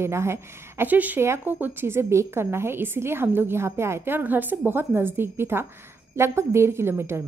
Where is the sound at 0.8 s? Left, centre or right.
Right.